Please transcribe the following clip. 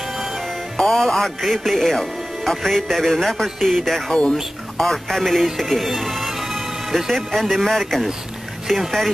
All are gravely ill, afraid they will never see their homes or families again. The ship and the Americans seem very